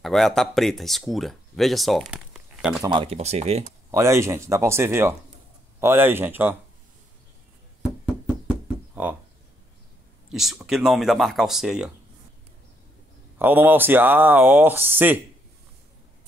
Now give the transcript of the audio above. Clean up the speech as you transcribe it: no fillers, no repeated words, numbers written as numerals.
Agora ela tá preta, escura. Veja só. Pega a tomada aqui pra você ver. Olha aí, gente. Dá pra você ver, ó. Olha aí, gente, ó. Ó. Isso, aquele nome da marca AOC aí, ó. Olha o nome AOC. AOC.